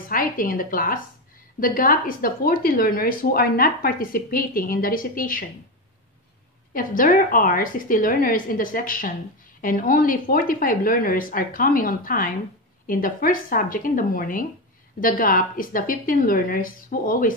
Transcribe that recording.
Reciting in the class, the gap is the 40 learners who are not participating in the recitation. If there are 60 learners in the section and only 45 learners are coming on time in the first subject in the morning, the gap is the 15 learners who always